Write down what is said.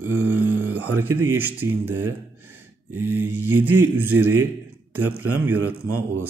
Harekete geçtiğinde 7 üzeri deprem yaratma olasılığı.